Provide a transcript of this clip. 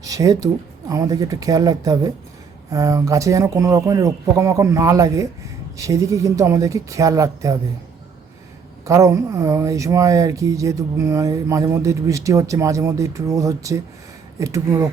সেহেতু আমাদেরকে একটু খেয়াল রাখতে হবে, গাছে যেন কোনো রকমের রোগ পোকামাকড় না লাগে, সেদিকে কিন্তু আমাদেরকে খেয়াল রাখতে হবে। কারণ এই সময় আর কি যেহেতু মানে মাঝে মধ্যে একটু বৃষ্টি হচ্ছে, মাঝে মধ্যে একটু রোদ হচ্ছে, একটু রোগ।